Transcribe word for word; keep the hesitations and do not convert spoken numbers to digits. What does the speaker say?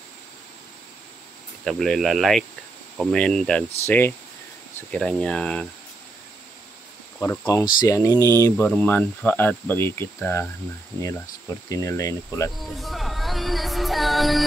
Kita bolehlah like, komen dan share sekiranya perkongsian ini bermanfaat bagi kita. Nah, inilah seperti nilai ini kulat dia.